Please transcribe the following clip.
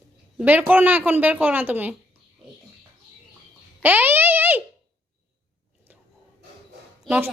বের করো না এখন, বের করো না তুমি। এই এই এই, নষ্ট।